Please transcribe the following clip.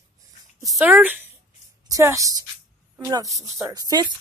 The third test, I'm not the third, fifth.